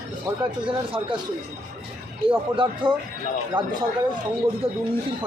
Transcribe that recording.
সরকার চলছে না, সার্কাস চলছে। এই অপদার্থ রাজ্য সরকারের সংগঠিত দুর্নীতির ফলে।